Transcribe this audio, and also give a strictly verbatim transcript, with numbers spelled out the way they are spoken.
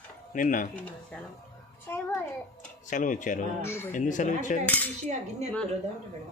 నిన్న సెలవు ఇచ్చారు. ఎందుకు సెలవు ఇచ్చారు?